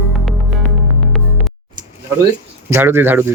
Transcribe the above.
झाडू दे. झाडू दे, झाडू दे.